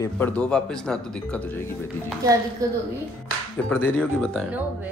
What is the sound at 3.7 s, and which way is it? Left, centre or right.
Speech, centre.